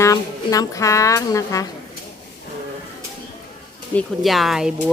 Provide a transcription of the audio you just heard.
น้ำค้างนะคะ นี่คุณยายบัว